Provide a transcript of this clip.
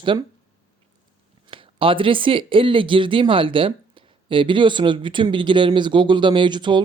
Adresi elle girdiğim halde biliyorsunuz bütün bilgilerimiz Google'da mevcut olduğu.